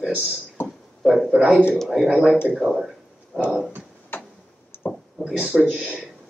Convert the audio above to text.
This, but I do. I like the color. Okay, switch.